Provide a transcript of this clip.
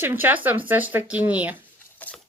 Часом все ж таки ні.